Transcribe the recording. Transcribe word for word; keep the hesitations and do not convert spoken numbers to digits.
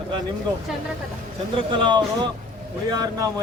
ನಿಮ್ಮದು? ಚಂದ್ರಕಲಾ. ಚಂದ್ರಕಲಾ ಅವರು ಹುಳಿಯಾರ್ನ.